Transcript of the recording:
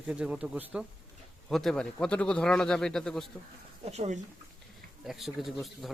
কেজির মতো গোস্ত হতে পারে। কতটুকু ধরানো যাবে এটাতে গোস্ত? 100 কেজি। 100 কেজি গোস্ত।